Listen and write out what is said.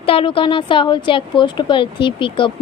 તાલુકાના સાહોલ ચેકપોસ્ટ પરથી પિકઅપ.